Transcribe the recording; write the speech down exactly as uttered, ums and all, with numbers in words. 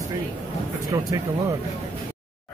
Let's go take a look.